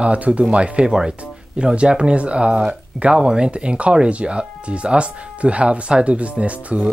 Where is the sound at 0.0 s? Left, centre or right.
Right.